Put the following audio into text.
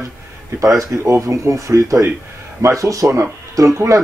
que parece que houve um conflito aí. Mas funciona tranquilamente.